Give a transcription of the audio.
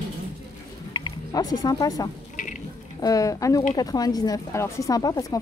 Ah, c'est sympa ça. 1,99 €. Alors c'est sympa parce qu'en